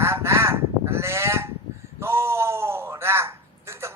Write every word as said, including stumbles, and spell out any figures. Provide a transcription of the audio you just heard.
ครับนะนั่นแหละโอ้นะถึงจัง